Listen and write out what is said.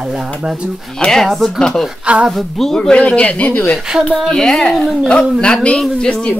Yes. Oh, we're really getting into it. Yeah. Oh, not me, just you.